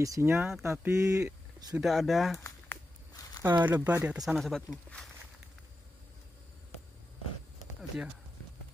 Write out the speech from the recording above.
Isinya, tapi sudah ada lebah di atas sana sobatku. Dia.